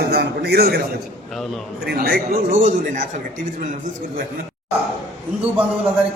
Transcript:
అనుకున్నా, ఈరోజు కలిసి. అవునవును. నేను మైక్ లోగో చూడలేను యాక్చువల్గా, టీవీ చూసుకుంటున్నాను. హిందూ బంధువులందరికీ.